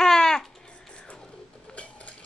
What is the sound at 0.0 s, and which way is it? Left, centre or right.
Babbling, centre.